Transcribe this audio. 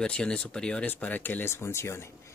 Versiones superiores para que les funcione.